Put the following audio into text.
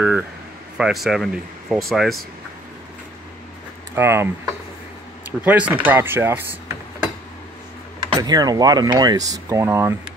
570 full size. Replacing the Propshafts. Been hearing a lot of noise going on.